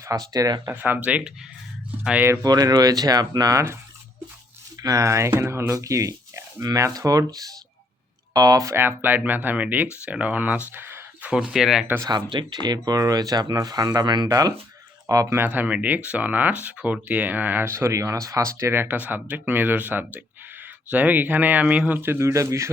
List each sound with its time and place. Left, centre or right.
0.0 s speech: right
0.7 s speech: right
2.4 s speech: right
4.8 s speech: right
5.7 s speech: right
8.6 s speech: right
11.2 s speech: centre
12.0 s speech: right
14.3 s speech: right
15.4 s speech: right
17.7 s speech: right
18.7 s speech: right